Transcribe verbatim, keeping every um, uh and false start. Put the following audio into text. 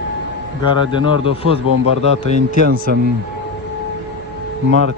Gara de Nord a fost bombardată intens în martie.